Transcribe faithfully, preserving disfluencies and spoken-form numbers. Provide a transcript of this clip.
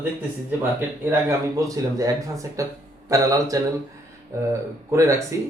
দেখতেছি যে মার্কেট, এর আগে আমি বলছিলাম যে অ্যাডভান্স একটা প্যারালাল চ্যানেল করে রাখছি।